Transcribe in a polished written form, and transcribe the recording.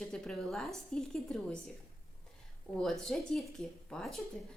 Що ти привела стільки друзів. Отже, дітки, бачите,